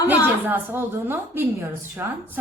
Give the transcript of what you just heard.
Ne cezası olduğunu bilmiyoruz şu an.